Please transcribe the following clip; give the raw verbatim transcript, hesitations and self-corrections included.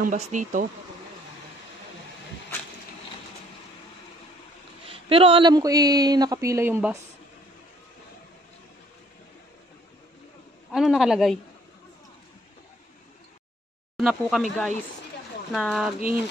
Ng bus dito. Pero alam ko eh, nakapila yung bus. Ano nakalagay? Na po kami guys. Naghihintay.